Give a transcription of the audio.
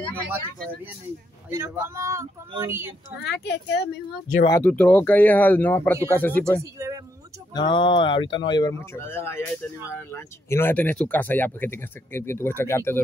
Pero ¿cómo haría entonces? Ah, que quede mejor. Lleva tu troca, hija, no vas para tu casa así, pues. Si llueve mucho, pues. No, ahorita no va a llover mucho. La deja allá y te anima a dar lancha. Y no ya tenés tu casa ya, pues que te cuesta quedarte.